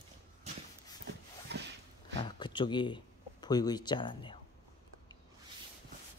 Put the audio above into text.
아, 그쪽이 보이고 있지 않았네요.